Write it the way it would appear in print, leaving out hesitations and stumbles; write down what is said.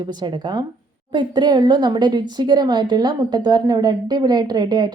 യോജിപ്പിച്ചെടുക്കാം. അപ്പോൾ ഇത്രയേ ഉള്ളൂ, നമ്മുടെ രുചികരമായിട്ടുള്ള മുട്ടത്തോരൻ ഇവിടെ അടിപൊളിയായിട്ട് റെഡി ആയിട്ടുണ്ട്.